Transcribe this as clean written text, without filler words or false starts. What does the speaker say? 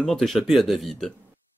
Échappé à David.